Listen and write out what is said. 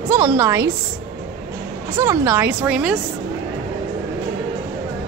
That's not nice. That's not nice, Remus.